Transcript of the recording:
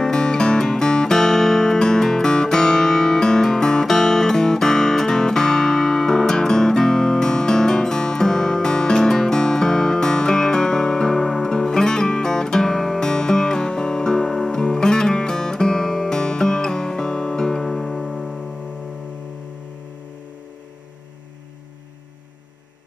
(no speech)